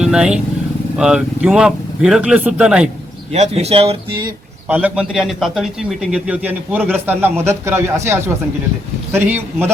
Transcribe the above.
नाही किंवा फिरकले सुद्धा नाहीत. याच विषयावरती पालकमंत्री यांनी तातडीची मीटिंग घेतली होती आणि पूरग्रस्तांना मदत करावी असे आश्वासन केले होते, तर ही मदत.